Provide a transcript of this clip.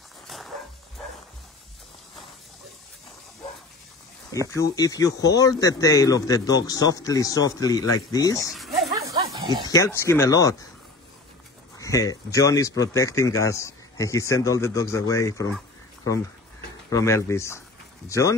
If you hold the tail of the dog softly, softly like this, it helps him a lot. John is protecting us, and he sent all the dogs away from Elvis. John.